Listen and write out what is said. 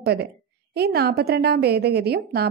30. ഈ 42-ാം ഭേദഗതിയും